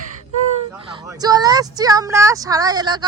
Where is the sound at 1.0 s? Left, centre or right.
Centre.